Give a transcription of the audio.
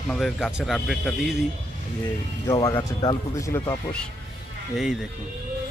আপনাদের গাছের আপডেটটা দিয়ে দিই। যে জবা গাছের ডাল পুঁতেছিল তাপস, এই দেখুন।